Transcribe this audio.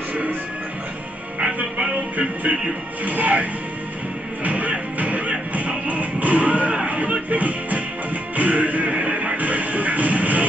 And the battle continues. Fight!